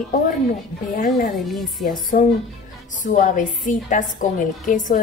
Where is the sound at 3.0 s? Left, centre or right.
Left.